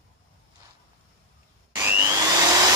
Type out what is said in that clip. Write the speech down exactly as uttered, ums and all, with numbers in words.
(no speech)